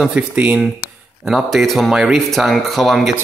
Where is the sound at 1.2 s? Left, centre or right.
Centre.